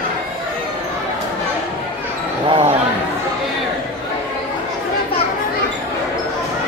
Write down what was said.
Wow.